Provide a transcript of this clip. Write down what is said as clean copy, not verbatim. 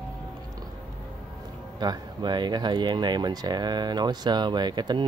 Rồi, về cái thời gian này mình sẽ nói sơ về cái tính.